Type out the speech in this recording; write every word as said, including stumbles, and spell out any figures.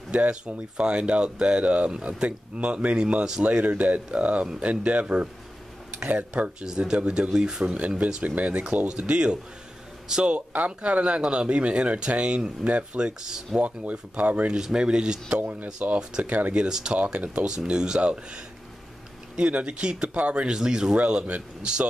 That's when we find out that, um, I think many months later that um, Endeavor had purchased the W W E from and Vince McMahon. They closed the deal. So I'm kinda not gonna even entertain Netflix walking away from Power Rangers. Maybe they're just throwing us off to kinda get us talking and throw some news out, you know, to keep the Power Rangers at least relevant. So.